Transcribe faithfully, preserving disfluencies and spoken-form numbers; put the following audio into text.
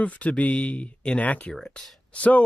To be inaccurate. So